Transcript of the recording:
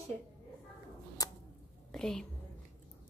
Peraí.